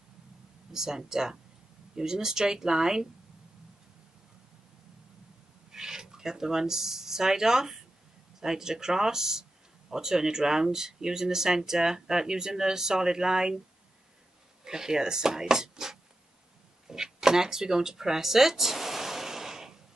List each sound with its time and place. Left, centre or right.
0.7 s speech: centre
5.7 s speech: centre
14.6 s speech: centre
16.8 s a sound: centre